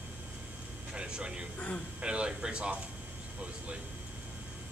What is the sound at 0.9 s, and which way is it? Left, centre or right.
Speech, centre.